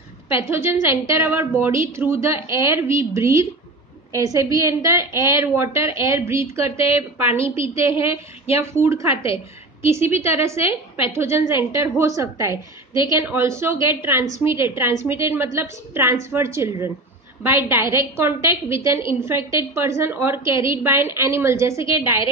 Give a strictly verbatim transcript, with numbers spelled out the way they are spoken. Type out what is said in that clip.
Pathogens enter our body through the air we breathe. ऐसे भी enter air, water, air breathe करते हैं, पानी पीते हैं या फूड खाते हैं, किसी भी तरह से पैथोजेंस एंटर हो सकता है। They can also get transmitted. Transmitted मतलब transfer children by direct contact with an infected person or carried by an animal. जैसे कि डायरेक्ट।